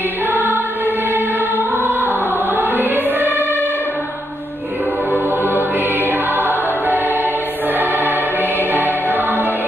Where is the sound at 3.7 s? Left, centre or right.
Left.